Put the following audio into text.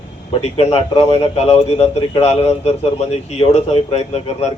But इकडनं 18 महिना कालावधीनंतर इकडं आल्यानंतर सर, म्हणजे ही एवढंच आम्ही प्रयत्न करणार.